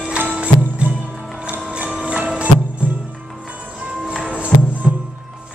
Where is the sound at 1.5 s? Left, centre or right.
Right.